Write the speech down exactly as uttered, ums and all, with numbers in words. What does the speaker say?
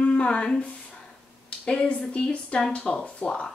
Month is the Thieves Dental Floss.